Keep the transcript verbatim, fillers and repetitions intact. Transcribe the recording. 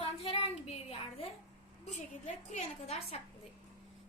Herhangi bir yerde bu şekilde kuruyana kadar saklayın.